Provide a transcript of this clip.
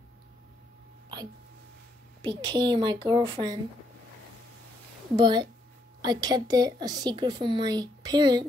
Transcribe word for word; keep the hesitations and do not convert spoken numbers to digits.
I became my girlfriend, but I kept it a secret from my parents.